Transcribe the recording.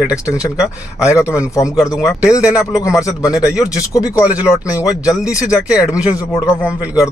Date extension का आएगा तो मैं इन्फॉर्म कर दूंगा। टिल then आप लोग हमारे साथ बने रहिए और जिसको भी कॉलेज अलॉट नहीं हुआ जल्दी से जाके एडमिशन सपोर्ट का फॉर्म फिल कर।